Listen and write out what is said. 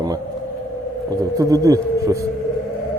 От, туди щось.